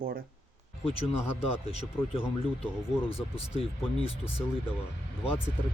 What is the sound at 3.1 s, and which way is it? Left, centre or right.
Speech, left.